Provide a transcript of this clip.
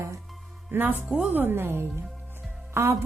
Навколо неї або